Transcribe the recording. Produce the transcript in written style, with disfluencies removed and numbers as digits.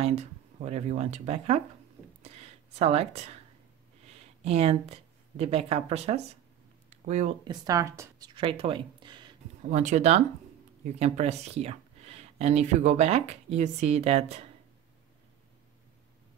Find whatever you want to back up, select, and the backup process will start straight away. Once you're done, you can press here. And if you go back, you see that.